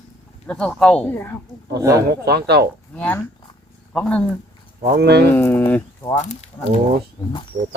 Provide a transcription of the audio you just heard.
แล้วก็เก้า 26 29 แม่น 21 21 สอง โอ้ ตัว